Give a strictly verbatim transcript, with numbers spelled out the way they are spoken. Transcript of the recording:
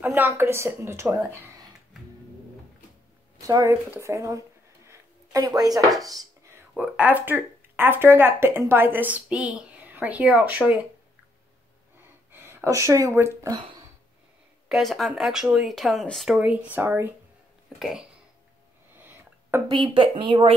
I'm not gonna sit in the toilet. Sorry, I put the fan on. Anyways, I just, after, after I got bitten by this bee, right here, I'll show you. I'll show you where, uh, guys, I'm actually telling the story. Sorry. Okay. A bee bit me right.